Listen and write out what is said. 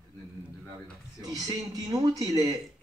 nella relazione. Ti senti inutile.